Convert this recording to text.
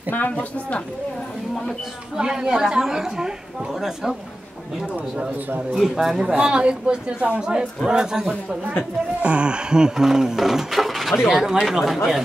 मामा बस्नुहोस् न। एक बजीतिर चाहिँ आउँछ है।